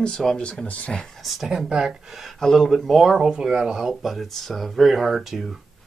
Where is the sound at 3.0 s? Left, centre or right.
Centre.